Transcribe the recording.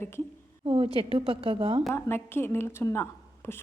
ఓ చెట్టు పక్కగా నక్కి నిలుచున్న.